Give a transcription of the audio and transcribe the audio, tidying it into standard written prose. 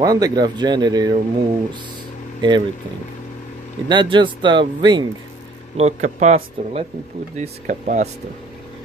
Van de Graaff generator moves everything. It's not just a wing. Look, capacitor. Let me put this capacitor.